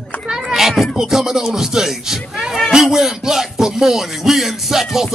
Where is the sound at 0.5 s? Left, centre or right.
Centre.